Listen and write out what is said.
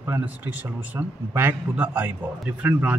Anesthetic solution back to the eyeball. Different branches.